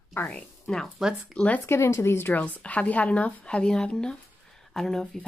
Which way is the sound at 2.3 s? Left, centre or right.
Left.